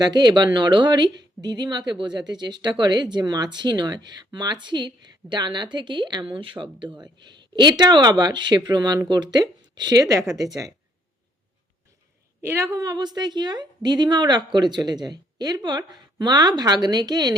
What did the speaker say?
থাকে। এবার নরহরি দিদিমাকে বোঝাতে চেষ্টা করে যে মাছি নয়, মাছির ডানা থেকেই এমন শব্দ হয়। এটাও আবার সে প্রমাণ করতে সে দেখাতে চায়। এরকম অবস্থায় কী হয়, দিদিমাও রাগ করে চলে যায়। এরপর মা ভাগ্নেকে এনে।